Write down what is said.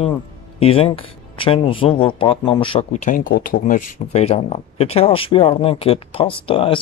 Իրենք չեն ուզում, որ պատմամշակութային կոթողներ վերանան։ Եթե հաշվի առնենք այդ փաստը, այս